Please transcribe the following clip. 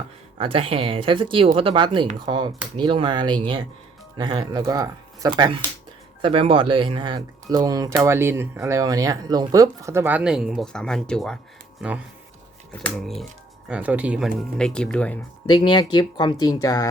อาจจะแห่ใช้ skill counter blast 1 call แบบนี้ลงมาอะไรอย่างเงี้ย นะฮะ แล้วก็ spam spam board เลยนะฮะ ลงจาวาลินอะไรประมาณเนี้ย ลงปุ๊บ counter blast 1บวก3,000จั่วเนาะ อาจจะลงนี้โทษทีมันได้ gift ด้วยเนาะ deck เนี้ย gift ความจริงจะ